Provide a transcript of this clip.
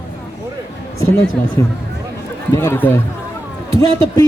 선 넘지 마세요. 내가 리더야. Drop the beat.